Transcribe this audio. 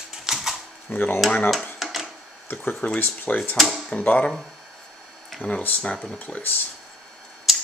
I'm going to line up the quick release play top and bottom, and it'll snap into place.